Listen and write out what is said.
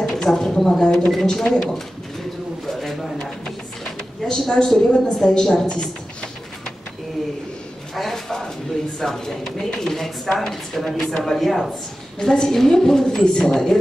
Завтра помогают этому человеку. Je trouve Reva un artiste. Я считаю, что Рева настоящий артист. Et I have fun doing something. Maybe next time it's going to be somebody else. Вы знаете, и мне было весело. И